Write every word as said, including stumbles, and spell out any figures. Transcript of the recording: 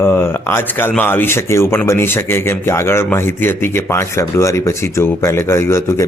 આજકાલમાં આવી શકે એવું પણ બની શકે, કેમ કે આગળ માહિતી હતી કે પાંચ ફેબ્રુઆરી પછી જોવું. પહેલે કહ્યું હતું કે.